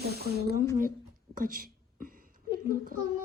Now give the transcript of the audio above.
Da koyalım ve kaç.